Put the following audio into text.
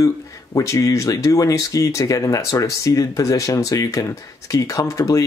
Which you usually do when you ski to get in that sort of seated position so you can ski comfortably.